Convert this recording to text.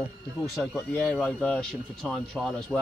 We've also got the aero version for time trial as well.